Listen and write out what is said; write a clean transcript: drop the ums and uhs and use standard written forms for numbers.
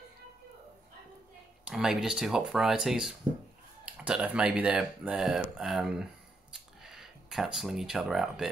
Maybe just two hop varieties. I don't know if maybe they're cancelling each other out a bit.